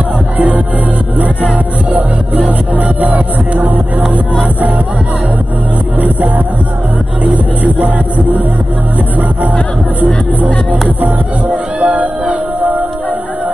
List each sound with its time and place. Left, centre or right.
1.9 s music: right
5.9 s music: right
10.4 s music: right